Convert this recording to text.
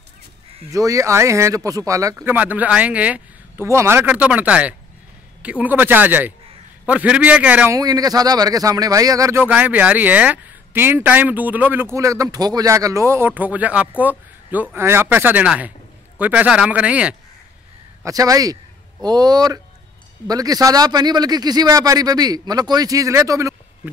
जो ये आए हैं, जो पशुपालक के माध्यम से आएंगे, तो वो हमारा कर्तव्य बनता है कि उनको बचाया जाए। पर फिर भी ये कह रहा हूँ इनके सादा भर के सामने भाई, अगर जो गाय बिहारी है 3 टाइम दूध लो, बिल्कुल एकदम ठोक बजा कर लो, और ठोक बजा आपको जो यहाँ पैसा देना है, कोई पैसा हराम का नहीं है। अच्छा भाई, और बल्कि सादा पे नहीं बल्कि किसी व्यापारी पे भी, मतलब कोई चीज़ ले तो बिल्कुल।